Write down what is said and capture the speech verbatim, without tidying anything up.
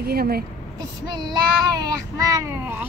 हमें। बिस्मिल्लाहिर्रहमानिर्रहीम।